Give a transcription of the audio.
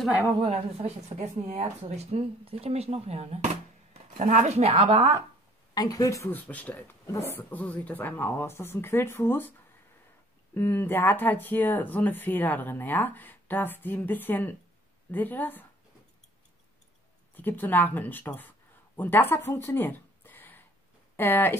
Mal einmal rübergreifen, das habe ich jetzt vergessen hierher zu richten. Seht ihr mich noch? Ja, ne? Dann habe ich mir aber einen Quiltfuß bestellt. So sieht das einmal aus. Das ist ein Quiltfuß. Der hat halt hier so eine Feder drin, ja? Dass die ein bisschen, seht ihr das? Die gibt so nach mit dem Stoff. Und das hat funktioniert. Ich